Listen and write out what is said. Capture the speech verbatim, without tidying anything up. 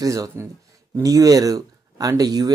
Increase అవుతుంది. New year and.